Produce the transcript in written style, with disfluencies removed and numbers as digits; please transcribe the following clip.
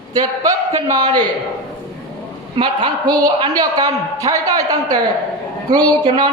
เสร็จปุ๊บขึ้นมาดิ มาตรฐานครูอันเดียวกันใช้ได้ตั้งแต่ครูชำนาญ